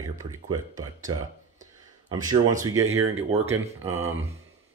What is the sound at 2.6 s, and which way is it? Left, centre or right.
Speech, centre.